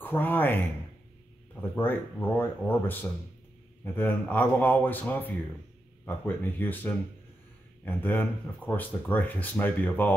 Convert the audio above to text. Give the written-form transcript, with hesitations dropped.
Crying by the great Roy Orbison. And then I Will Always Love You by Whitney Houston. And then, of course, the greatest maybe of all,